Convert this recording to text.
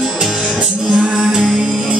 Tonight.